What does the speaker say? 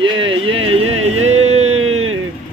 ये।